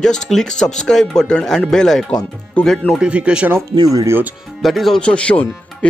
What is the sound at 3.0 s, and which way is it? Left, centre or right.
Speech, right.